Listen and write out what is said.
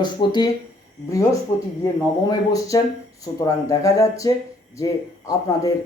বৃহস্পতি গিয়ে নবমে বসছেন। সুতরাং দেখা যাচ্ছে যে আপনাদের